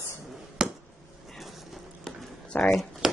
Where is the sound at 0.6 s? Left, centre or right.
Centre.